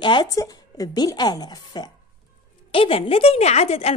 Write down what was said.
بالآلاف. إذا لدينا عدد.